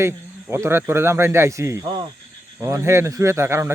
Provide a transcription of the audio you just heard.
অত রাত পরে যে আমরা ইন্দা আইছি। হ্যাঁ। অন হে শুয়ে তার কারণটা।